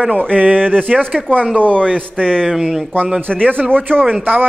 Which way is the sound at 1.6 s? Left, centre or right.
Left.